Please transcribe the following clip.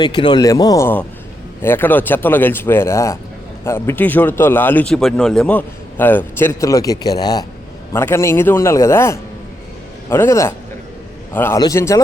ఎక్కిన వాళ్ళేమో ఎక్కడో చెత్తలో కలిసిపోయారా? బ్రిటిష్ వాడితో లాలూచి పడిన వాళ్ళేమో చరిత్రలోకి ఎక్కారా? మనకన్నా ఇంగితం ఉండాలి కదా, అవునా కదా? ఆలోచించాలా.